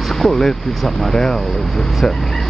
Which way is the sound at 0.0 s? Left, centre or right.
Centre.